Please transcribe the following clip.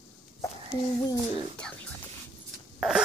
Queen. Tell me what.